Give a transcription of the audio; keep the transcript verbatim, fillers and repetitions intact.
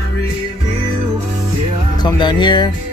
Come down here.